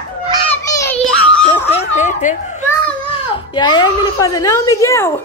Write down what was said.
E aí, Emily fazendo... Não, Miguel!